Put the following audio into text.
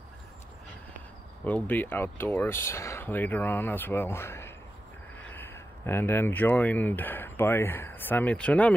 We'll be outdoors later on as well. And then joined by Sammy Tsunami.